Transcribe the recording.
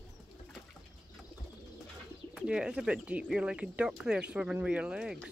Yeah, it's a bit deep. You're like a duck there swimming with your legs.